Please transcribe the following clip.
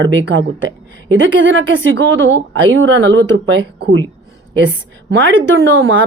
ಮಾಡಬೇಕಾಗುತ್ತೆ. ಇದಕ್ಕೆ ದಿನಕ್ಕೆ ಸಿಗೋದು 540 ರೂಪಾಯಿ ಕೂಲಿ. ಎಸ್, ಮಾಡಿದ್ದುಣ್ಣೋ.